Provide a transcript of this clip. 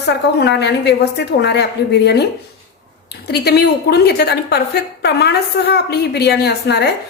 सारखं होणार नाही आणि व्यवस्थित होणार आहे आपली बिर्याणी. तर इथे मी उकडून घेतलेत आणि परफेक्ट प्रमाणासह आपली ही बिर्याणी असणार आहे.